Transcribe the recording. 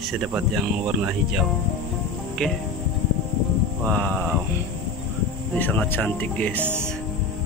Saya dapat yang warna hijau. Okey. Wow, ini sangat cantik, guys.